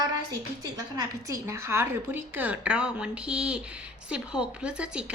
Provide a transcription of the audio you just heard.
ราศีพิจิกลัคนาพิจิกนะคะ หรือผู้ที่เกิดระหว่างวันที่ 16 พฤศจิก